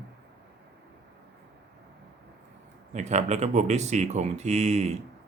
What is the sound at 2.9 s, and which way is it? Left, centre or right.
Speech, right.